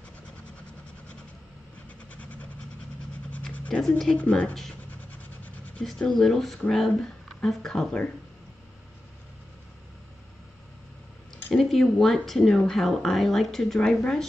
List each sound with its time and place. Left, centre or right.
3.5 s scratch: centre
4.2 s speech: centre
5.8 s speech: centre
11.5 s speech: centre